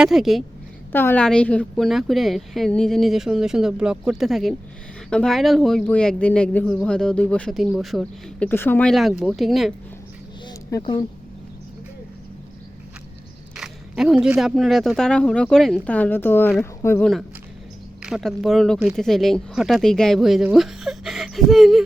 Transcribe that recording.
থাকি, তাহলে আর এই না করে নিজে নিজে সুন্দর সুন্দর ব্লগ করতে থাকেন, ভাইরাল হইবই একদিন একদিন হইব, হয়তো 2 বছর 3 বছর একটু সময় লাগবো, ঠিক না? এখন এখন যদি আপনারা এত তাড়াহুড়ো করেন তাহলে তো আর হইব না। হঠাৎ বড় লোক হইতে চাইলে হঠাৎই গায়েব হয়ে যাব।